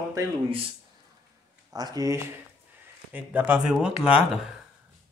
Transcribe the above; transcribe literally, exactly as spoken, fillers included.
Não tem luz. Aqui dá pra ver o outro lado.